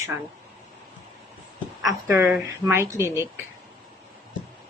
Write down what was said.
After my clinic.